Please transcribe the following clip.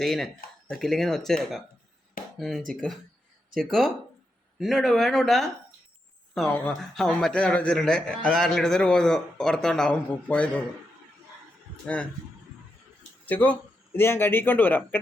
ചെയിന് കിലുങ്ങുന്ന ഒച്ച കേൾക്കാം. ചിക്കു ചിക്കു എന്നോട് വേണോടാ. അവൻ മറ്റേ അവിടെ വെച്ചിട്ടുണ്ട്. അതാരെങ്കിലും എടുത്തിട്ട് പോകുന്നു ഓർത്തോണ്ട് അവൻ പോയത് തോന്നുന്നു. ആ ചിക്കു, ഇത് ഞാൻ കഴുകിക്കൊണ്ട് വരാം.